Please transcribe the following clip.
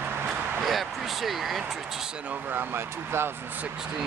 Yeah, I appreciate your interest you sent over on my 2016